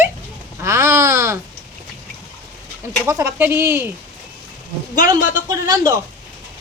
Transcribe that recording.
হ্যাঁ, তোর পচা ভাত খাবি? গরম ভাত করে রান্ধো।